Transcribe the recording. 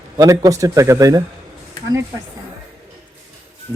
অনেক কষ্টের টাকা, তাই না? 100%।